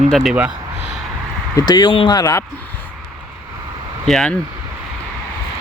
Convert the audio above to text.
Ganda, di ba? Ito yung harap. Yan.